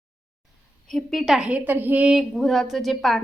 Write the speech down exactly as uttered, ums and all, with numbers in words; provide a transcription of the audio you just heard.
हे पीठ आहे, तर हे गुळाचं जे पाणी.